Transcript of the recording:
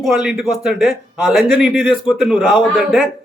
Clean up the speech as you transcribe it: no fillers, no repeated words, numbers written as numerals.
వాళ్ళ ఇంటికి వస్తుంటే ఆ లంజని ఇంటికి తీసుకొస్తే నువ్వు రావద్దంటే.